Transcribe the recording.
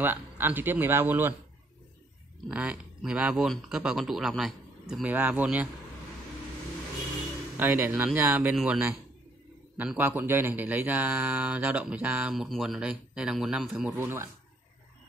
Các bạn ăn trực tiếp 13V luôn. Đấy, 13V cấp vào con tụ lọc này được 13V nhé. Đây, để nắn ra bên nguồn này, nắn qua cuộn dây này để lấy ra dao động để ra một nguồn ở đây. Đây là nguồn 5,1V các bạn.